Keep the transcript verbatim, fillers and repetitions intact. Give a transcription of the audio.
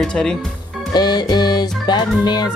Teddy? It is Batman's.